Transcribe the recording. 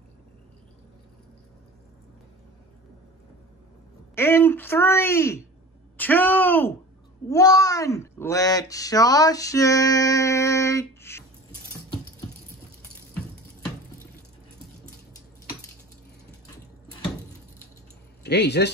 In 3, 2, 1, let's sausage. Jeez, this